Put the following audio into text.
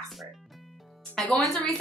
I go into